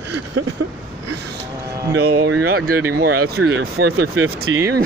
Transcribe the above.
No, you're not good anymore. That's your fourth or fifth team.